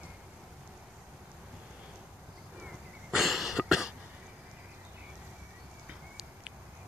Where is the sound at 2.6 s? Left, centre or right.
Centre.